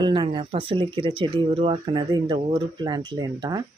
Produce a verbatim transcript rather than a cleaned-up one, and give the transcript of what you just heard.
நாங்கள் பசலைக்கீரை செடி உருவாக்குனது இந்த ஒரு பிளான்ட்லேருந்து தான்.